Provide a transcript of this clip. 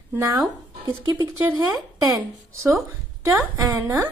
Now किसकी picture है? 10. So T N.